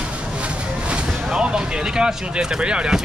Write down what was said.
来，我问一下，你感觉伤济食袂了，掠。